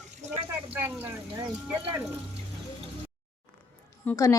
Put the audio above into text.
ఇంకా.